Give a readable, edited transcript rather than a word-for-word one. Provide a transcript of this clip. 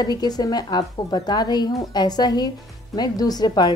तरीके से मैं आपको बता रही हूँ, ऐसा ही मैं दूसरे पार्ट।